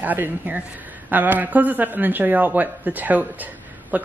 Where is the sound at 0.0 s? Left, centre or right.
Right.